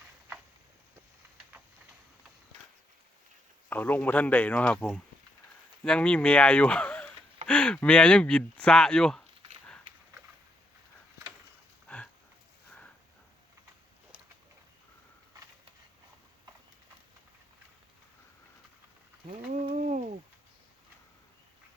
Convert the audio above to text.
เอาลงมาท่านใดเนาะครับผม ยังมีเมียอยู่ เมียยังบิดสะอยู่ โอ้